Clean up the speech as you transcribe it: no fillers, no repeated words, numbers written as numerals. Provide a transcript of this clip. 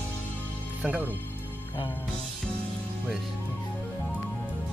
Setengah urung? Wes.